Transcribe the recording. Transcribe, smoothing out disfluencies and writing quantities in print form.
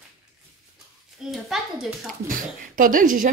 Une patte de chat. T'en donnes, j'ai jamais.